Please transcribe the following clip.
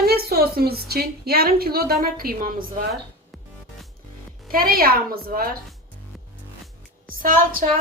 Bolognese sosumuz için yarım kilo dana kıymamız var. Tereyağımız var. Salça.